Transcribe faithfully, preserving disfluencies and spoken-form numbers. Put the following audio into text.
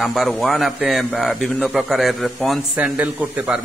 Number one, আপনি বিভিন্ন প্রকারের পঞ্চ স্যান্ডেল করতে পারবেন।